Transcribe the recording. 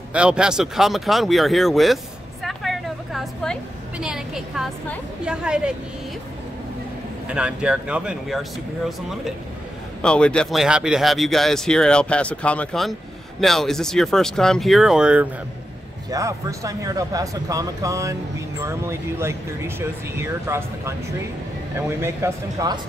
El Paso Comic Con. We are here with Sapphire Nova Cosplay, Banana Cake Cosplay, Yahaira Eve. And I'm Derek Nova, and we are Superheroes Unlimited. Well, we're definitely happy to have you guys here at El Paso Comic Con. Now, is this your first time here, or? Yeah, first time here at El Paso Comic Con. We normally do like 30 shows a year across the country, and we make custom costumes.